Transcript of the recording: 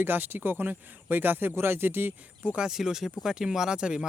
গাছটি কখনো ওই গাছের গোড়ায় যেটি পোকা ছিল সেই পোকাটি মারা যাবে।